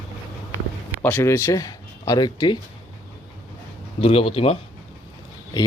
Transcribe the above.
পাশে রয়েছে আরও একটি দুর্গা প্রতিমা। এই।